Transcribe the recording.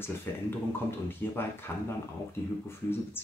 Veränderung kommt und hierbei kann dann auch die Hypophyse bzw.